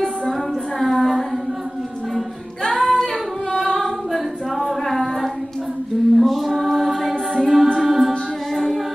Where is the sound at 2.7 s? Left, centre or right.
Centre.